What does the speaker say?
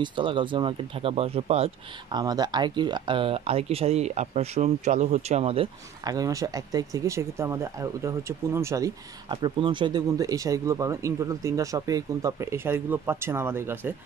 নিচতলা, গাউসিয়া মার্কেট, ঢাকা 1205। আমাদের আরেকটি শাড়ি আপনার শোরুম চালু হচ্ছে আমাদের আগামী মাসের 1 তারিখ থেকে। সেক্ষেত্রে আমাদের ওটা হচ্ছে পুনম শাড়ি। আপনার পুনম শাড়িতে কিন্তু এই শাড়িগুলো পাবেন। ইন টোটাল তিনটা শপে কিন্তু আপনি এই শাড়িগুলো পাচ্ছেন আমাদের কাছে।